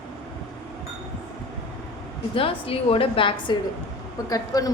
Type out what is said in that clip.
இதுதான் ஸ்லீவோட back side. இப்போ கட் பண்ணும்.